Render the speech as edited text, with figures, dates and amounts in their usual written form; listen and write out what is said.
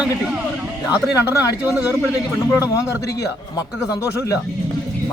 കിട്ടി. രാത്രി രണ്ടെണ്ണം അടിച്ചു വന്ന് കയറുമ്പോഴത്തേക്ക് പെണ്ണുമ്പിള്ളയുടെ മുഖം കറുത്തിരിക്കുക. മക്കൾക്ക് സന്തോഷമില്ല.